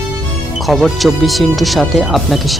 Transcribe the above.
খবর 24 ইন্টুর সাথে আপনাকে।